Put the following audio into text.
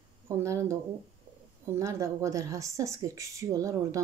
Onlar da o kadar hassas ki küsüyorlar, oradan.